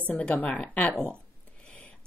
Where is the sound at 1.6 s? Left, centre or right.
Left.